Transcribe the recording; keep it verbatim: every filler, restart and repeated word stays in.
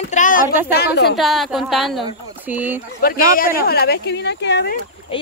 Ahorita está concentrada contando. Sí. no, pero Porque ella dijo, la vez que vino aquella vez, ella